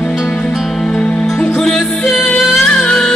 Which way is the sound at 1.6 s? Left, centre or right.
Centre.